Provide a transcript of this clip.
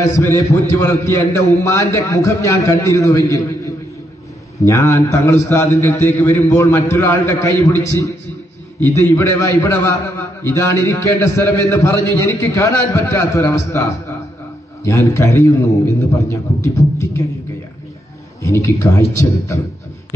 വയസ്സ് വരെ പോറ്റി വളർത്തിയ എന്റെ ഉമ്മാന്റെ മുഖം ഞാൻ കണ്ടിരുന്നുവെങ്കിൽ ഞാൻ തങ്ങൾ ഉസ്താദിന്റെ അടുത്തേക്ക് വരുമ്പോൾ മറ്റൊരാളുടെ കൈ പിടിച്ച് ഇത് ഇവിടെ വാ, ഇവിടെ വാ, ഇതാണ് ഇരിക്കേണ്ട സ്ഥലം എന്ന് പറഞ്ഞു എനിക്ക് കാണാൻ പറ്റാത്തൊരവസ്ഥ, ഞാൻ കരയുന്നു എന്ന് പറഞ്ഞ കുട്ടി പൊട്ടിക്കരയുകയാണ്. എനിക്ക് കാഴ്ച കിട്ടണം.